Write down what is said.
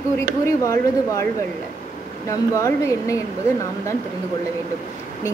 கூறி கூறி வாழ்வது வாழ்வு அல்ல. நம் வாழ்வு என்ன என்பது நாம் தான் தெரிந்து கொள்ள வேண்டும்.